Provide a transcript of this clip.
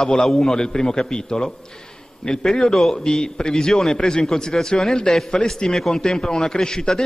Tavola 1 del primo capitolo. Nel periodo di previsione preso in considerazione nel DEF, le stime contemplano una crescita del